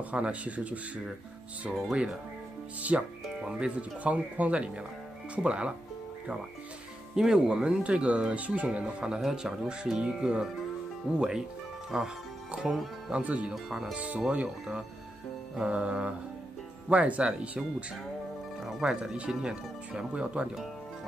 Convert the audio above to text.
话呢，其实就是所谓的相，我们被自己框在里面了，出不来了，知道吧？因为我们这个修行人的话呢，他讲究是一个无为啊，空，让自己的话呢，所有的外在的一些物质啊，外在的一些念头全部要断掉。